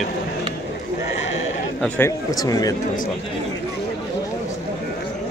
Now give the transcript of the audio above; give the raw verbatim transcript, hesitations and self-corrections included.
ألفين وثمنمية درهم صافي.